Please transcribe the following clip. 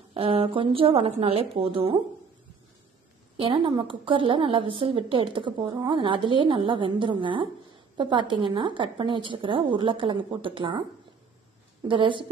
கொஞ்சம் வணக்கினாலே போதும். ஏன்னா நம்ம குக்கரில் நல்லா விசில் விட்டு எடுத்துக்க போகிறோம், அதுலேயே நல்லா வெந்துருங்க. இப்போ பார்த்தீங்கன்னா கட் பண்ணி வச்சுருக்கிற உருளைக்கிழங்கு போட்டுக்கலாம். இந்த ரெசிபி.